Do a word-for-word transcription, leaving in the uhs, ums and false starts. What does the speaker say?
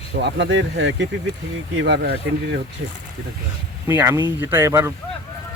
তো আপনাদের কেপিপি থেকে কি এবার ক্যান্ডিডেট হচ্ছে বিধানসভায়? আমি আমি যেটা এবার।